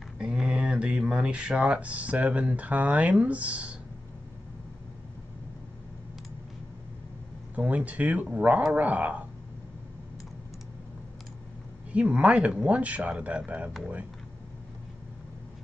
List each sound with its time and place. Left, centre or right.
0.2 s speech: centre
7.5 s speech: centre
11.9 s speech: centre